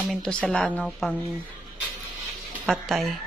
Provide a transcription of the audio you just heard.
Namin to sa langaw pang patay.